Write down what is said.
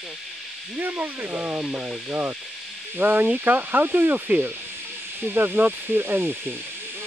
Niemożliwe. Oh my God. Veronica, how do you feel? She does not feel anything.